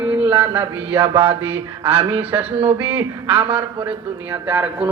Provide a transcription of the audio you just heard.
লা নাবিয়্যা বাদি, আমি শেষ নবী, আমার পরে দুনিয়াতে আর কোন।